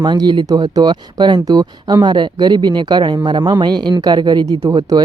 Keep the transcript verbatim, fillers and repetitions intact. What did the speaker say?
માંગી લીધો હતો, પરંતુ અમારે ગરીબીને કારણે મારા મામાએ ઇનકાર કરી દીધો હતો.